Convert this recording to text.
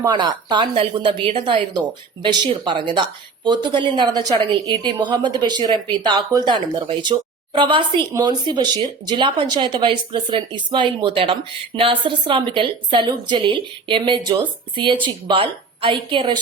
മാണ് താൻ നൽകുന്ന വീടെന്നായിരുന്നു ബഷീർ പറഞ്ഞത്. പോത്തുകല്ലിൽ നടന്ന ചടങ്ങിൽ ET Muhammad Basheer MP താക്കോൽദാനം നിർവഹിച്ചു. പ്രവാസി മോൻസി ബഷീർ, ജില്ലാ panchayat vice president Ismail Moothedam, Nasar Srampickal, Saloob Jaleel, MA Jose, CH Iqbal, IK.